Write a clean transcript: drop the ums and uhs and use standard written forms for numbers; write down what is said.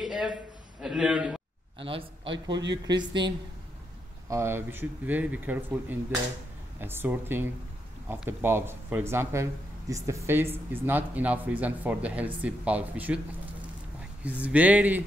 Learning. And I told you, Christine, we should be very be careful in the sorting of the bulbs. For example, this the face is not enough reason for the healthy bulb. We should, it's very.